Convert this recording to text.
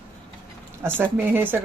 असं मी हे सगळं.